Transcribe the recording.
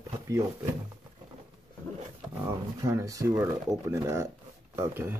Puppy open. I'm trying to see where to open it at. Okay.